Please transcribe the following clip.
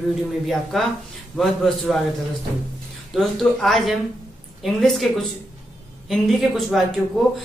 Video में भी आपका बहुत बहुत स्वागत है। दोस्तों आज हम इंग्लिश के कुछ, हिंदी के कुछ वाक्यों को।